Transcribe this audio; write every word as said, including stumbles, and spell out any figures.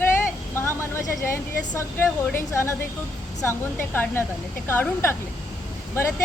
सगळे महामानवाच्या जयंतीचे सगळे होर्डिंग्स अनधिकृत सांगून ते काढण्यात आले, ते काढून टाकले. बरं, ते.